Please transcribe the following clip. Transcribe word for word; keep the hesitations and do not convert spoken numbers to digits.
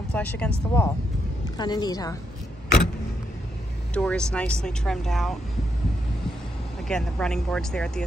Flush against the wall. Kinda neat, huh? Door is nicely trimmed out. Again, the running boards there at the